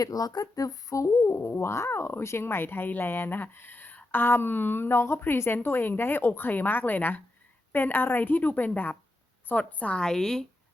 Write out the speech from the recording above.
แล้วก็ The Fool ว้าว เชียงใหม่ไทยแลนด์นะคะ น้องเขา present ตัวเองได้โอเคมากเลยนะ เป็นอะไรที่ดูเป็นแบบสดใส